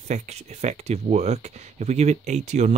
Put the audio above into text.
effective work. If we give it 80 or